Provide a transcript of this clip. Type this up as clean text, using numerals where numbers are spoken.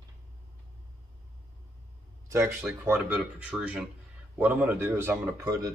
It's actually quite a bit of protrusion. What I'm going to do is I'm going to put it